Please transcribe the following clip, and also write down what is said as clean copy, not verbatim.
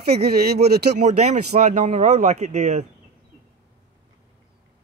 Figured it would have took more damage sliding on the road like it did.